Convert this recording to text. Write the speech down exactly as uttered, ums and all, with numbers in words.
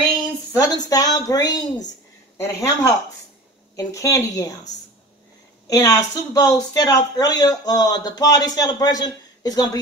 Greens, Southern style greens, and ham hocks and candy yams. And our Super Bowl set off earlier, uh, the party celebration is gonna be.